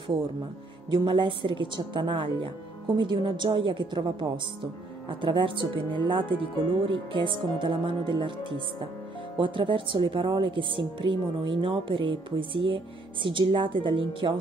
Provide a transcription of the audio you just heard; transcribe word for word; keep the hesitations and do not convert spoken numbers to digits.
Forma, di un malessere che ci attanaglia, come di una gioia che trova posto, attraverso pennellate di colori che escono dalla mano dell'artista, o attraverso le parole che si imprimono in opere e poesie sigillate dall'inchiostro.